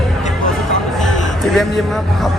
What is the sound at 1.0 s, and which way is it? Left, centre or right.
Speech, centre.